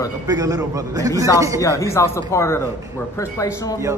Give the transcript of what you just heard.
Bigger little brother. And he's also part of the where Press Play Show.